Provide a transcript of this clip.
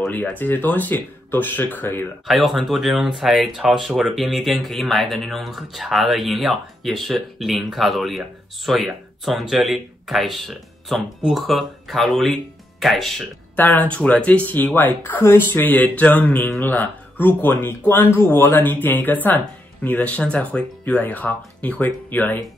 里啊，这些东西都是可以的。还有很多这种在超市或者便利店可以买的那种茶的饮料也是零卡路里啊。所以啊，从这里开始，从不喝卡路里开始。当然，除了这些以外，科学也证明了，如果你关注我了，你点一个赞，你的身材会越来越好，你会越来越